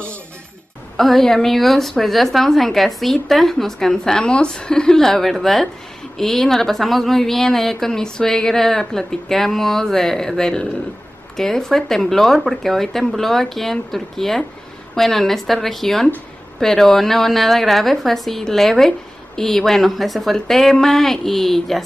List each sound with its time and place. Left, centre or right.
0.9 s a woman's voice: centre